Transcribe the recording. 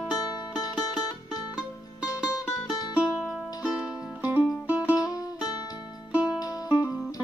(no speech)